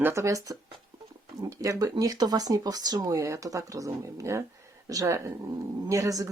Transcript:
Natomiast jakby niech to Was nie powstrzymuje, ja to tak rozumiem, nie? Że nie rezygnujecie.